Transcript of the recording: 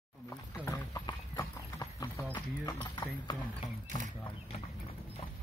Von Österreich und auch hier ist Zentrum von Zentralgriechenland.